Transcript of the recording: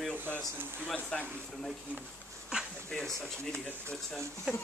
Real person. He won't thank me for making him appear such an idiot, but.